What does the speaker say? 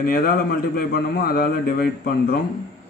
எதால் மல்டிப்ளை பண்ணோமோ அதால் டிவைட் பண்ணுறோம்.